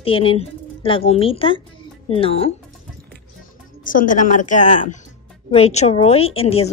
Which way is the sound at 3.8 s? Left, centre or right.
Left.